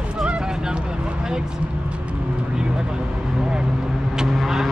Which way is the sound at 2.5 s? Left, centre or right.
Centre.